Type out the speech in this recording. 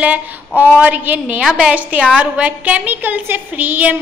है और ये नया बैच तैयार हुआ है, केमिकल से फ्री है।